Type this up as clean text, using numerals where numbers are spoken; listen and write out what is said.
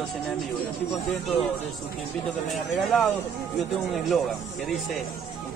Mi amigo, yo estoy contento de su tiempito que me ha regalado. Yo tengo un eslogan que dice: